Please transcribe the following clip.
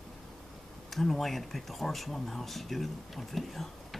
I don't know why you had to pick the hardest one in the house to do on video.